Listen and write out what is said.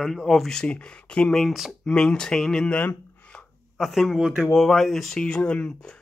And obviously keep maintaining them. I think we'll do all right this season, and